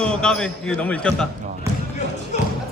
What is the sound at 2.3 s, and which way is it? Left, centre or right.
Music, left.